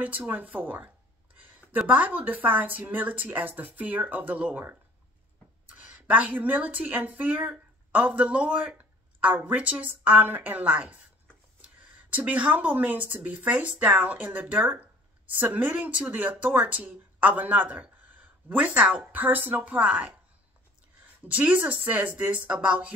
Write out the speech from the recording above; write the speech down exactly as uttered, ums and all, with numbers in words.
Twenty-two and four. The Bible defines humility as the fear of the Lord. By humility and fear of the Lord are riches, honor, and life. To be humble means to be face down in the dirt, submitting to the authority of another without personal pride. Jesus says this about